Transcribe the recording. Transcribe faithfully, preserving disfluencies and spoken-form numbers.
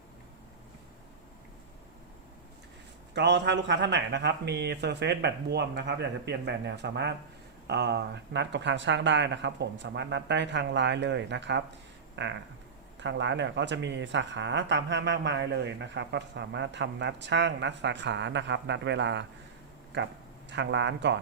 ก็ถ้าลูกค้าท่านไหนนะครับมี Surface แบตบวมนะครับ อยากจะเปลี่ยนแบตเนี่ยสามารถ นัดกับทางช่างได้นะครับ ผมสามารถนัดได้ทางไลน์เลยนะครับ ทางร้านเนี่ยก็จะมีสาขาตามห้างมากมายเลยนะครับ ก็สามารถทำนัดช่างนัดสาขานะครับ นัดเวลา กับทางร้านก่อน